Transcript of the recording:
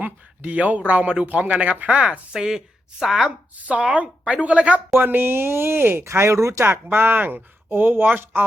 เดี๋ยวเรามาดูพร้อมกันนะครับ 5 4 3 2 ไปดูกันเลยครับ วันนี้ใครรู้จักบ้าง Overwatch.